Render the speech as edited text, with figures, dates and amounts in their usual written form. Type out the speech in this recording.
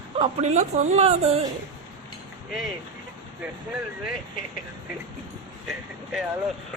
அப்படிலாம் சொல்லாத. ஏய், என்னது இது? ஏய், ஹலோ.